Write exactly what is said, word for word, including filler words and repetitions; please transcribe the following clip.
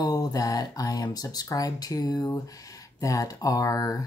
That I am subscribed to that are